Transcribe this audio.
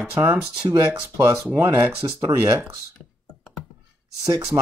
Terms, 2x plus 1x is 3x. 6